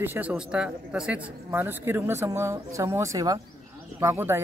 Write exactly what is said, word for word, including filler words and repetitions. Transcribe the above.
संस्था तसेच माणुसकी रुग्ण समूह समूह सेवा वाघोदा.